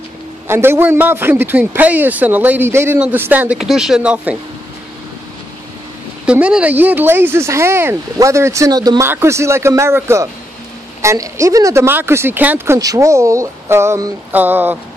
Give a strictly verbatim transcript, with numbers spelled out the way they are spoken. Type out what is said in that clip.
And they weren't mavchim between peyos and a lady. They didn't understand the Kedusha, nothing. The minute a Yid lays his hand, whether it's in a democracy like America, and even a democracy can't control um, uh,